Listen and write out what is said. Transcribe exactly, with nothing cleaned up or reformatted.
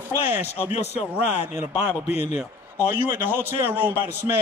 Flash of yourself riding and a Bible being there. Are you at the hotel room by the smash?